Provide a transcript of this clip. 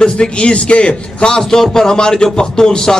District east के, खास तौर पर हमारे जो पख्तून।